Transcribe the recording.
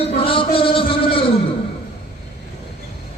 പെടാത്ത ചില സംഘടനകളുണ്ട്.